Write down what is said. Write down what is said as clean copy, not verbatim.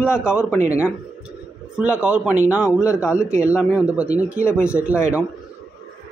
ஃபுல்லாக கவர் பண்ணிவிடுங்க. ஃபுல்லாக கவர் பண்ணிங்கன்னா உள்ளே இருக்க அழுக்கு எல்லாமே வந்து பார்த்திங்கன்னா கீழே போய் செட்டில் ஆகிடும்.